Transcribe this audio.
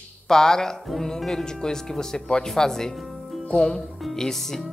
Para o número de coisas que você pode fazer com esse